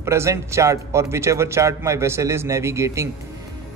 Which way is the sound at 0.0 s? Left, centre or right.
Centre.